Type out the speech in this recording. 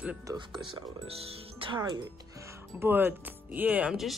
Slept off because I was tired. But yeah, I'm just